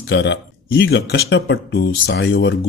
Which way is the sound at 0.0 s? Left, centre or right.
Left.